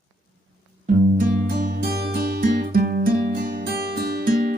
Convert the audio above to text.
(no speech)